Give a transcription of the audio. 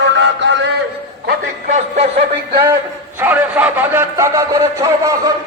করোনাকালে ক্ষতিগ্রস্ত শ্রমিকদের 7,500 টাকা করে 6 মাস।